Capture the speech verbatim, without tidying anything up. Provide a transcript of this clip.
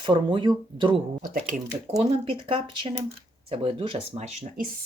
Формую другу отаким беконом підкапченим. Це буде дуже смачно. І з